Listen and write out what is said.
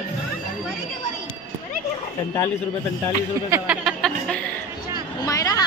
45 रुपये, 45 रुपये। Umaira.